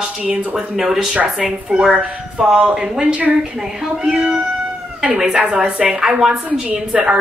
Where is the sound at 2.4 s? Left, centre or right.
Centre.